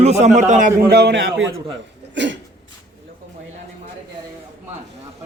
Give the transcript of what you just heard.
સમર્થન આ ગુંડાઓને આપે છે. એ લોકો મહિલાને મારે ત્યારે અપમાન.